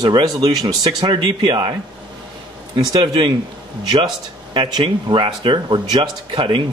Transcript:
A resolution of 600 dpi. Instead of doing just etching, raster, or just cutting,